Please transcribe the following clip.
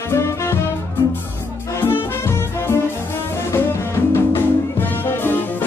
(no speech)